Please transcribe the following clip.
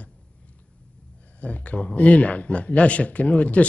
كما هو. نعم. لا شك أنه.